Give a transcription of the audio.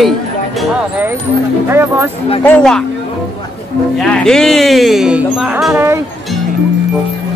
Okay. Kayo, boss? Owa. D. Okay.